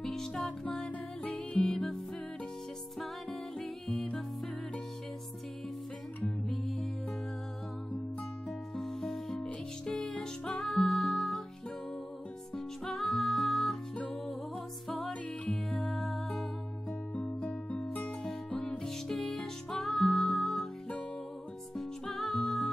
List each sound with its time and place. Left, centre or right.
0.0 s music: centre
3.5 s music: centre
6.2 s music: centre
8.7 s music: centre
12.5 s music: centre
15.5 s music: centre
17.1 s music: left
18.8 s music: centre
21.7 s music: centre